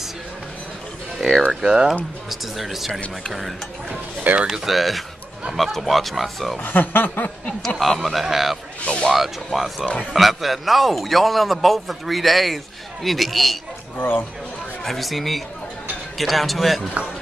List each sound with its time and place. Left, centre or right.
1.5 s speech: centre
2.2 s a man's voice: centre
2.9 s speech: left
3.9 s speech: right
4.5 s a man's voice: centre
6.6 s speech: left
7.8 s a man's voice: centre
8.8 s a sound: centre
9.1 s a man's voice: centre
13.9 s speech: left
14.9 s a man's voice: centre